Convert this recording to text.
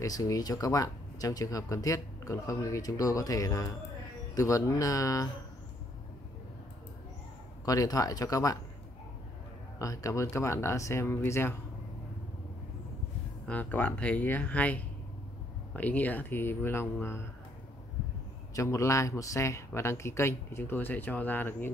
Để xử lý cho các bạn trong trường hợp cần thiết. Còn không thì chúng tôi có thể là tư vấn qua điện thoại cho các bạn. Rồi, cảm ơn các bạn đã xem video. Các bạn thấy hay và ý nghĩa thì vui lòng cho một like, một share và đăng ký kênh thì chúng tôi sẽ cho ra được những.